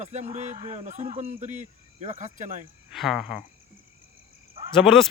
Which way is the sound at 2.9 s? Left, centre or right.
Centre.